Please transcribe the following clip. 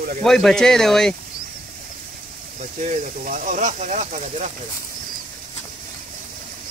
وای بچی دی وای. بچی دی تو او راخه راخه راخه.